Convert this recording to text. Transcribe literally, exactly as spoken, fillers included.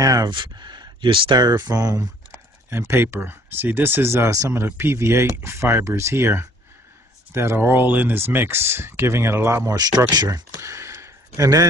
Have your styrofoam and paper. See, this is uh, some of the P V A fibers here that are all in this mix, giving it a lot more structure. And then